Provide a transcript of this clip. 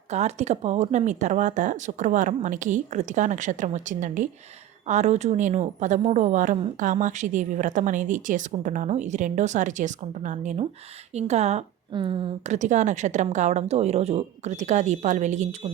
కార్తీక పౌర్ణమి తర్వాత శుక్రవారం మనకి కృతికా నక్షత్రం వచ్చిందండి. ఆ రోజు నేను 13వ వారం కామాక్షిదేవి వ్రతం అనేది చేసుకుంటున్నాను. ఇది రెండోసారి చేసుకుంటున్నాను నేను. ఇంకా కృతికా నక్షత్రం కావడంతో ఈరోజు కృతికా దీపాలు వెలిగించుకుందాం.